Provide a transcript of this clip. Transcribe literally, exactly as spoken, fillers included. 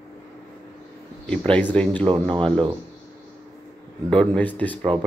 ఈ ప్రైస్ రేంజ్లో ఉన్న వాళ్ళు don't miss this property.